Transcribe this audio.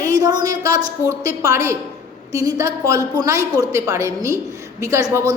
এই ধরনের কাজ করতে পারে তিনি তা কল্পনাই করতে পারেননি। বিকাশ ভবন।